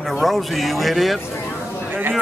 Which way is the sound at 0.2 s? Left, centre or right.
Centre.